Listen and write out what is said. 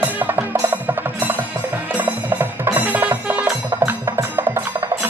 (no speech)